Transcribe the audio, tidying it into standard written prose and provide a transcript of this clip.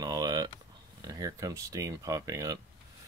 And all that. And here comes steam popping up.